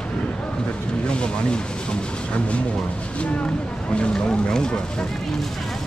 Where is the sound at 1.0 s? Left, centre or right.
Left.